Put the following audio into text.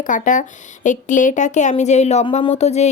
কাটা এই ক্লেটাকে আমি যে ওই লম্বা মতো যে